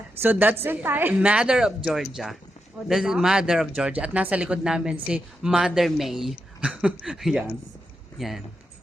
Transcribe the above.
So that's Doon tayo. Mother of Georgia. That's O, diba? Mother of Georgia. At nasa likod namin si Mother May. Yan. Yan.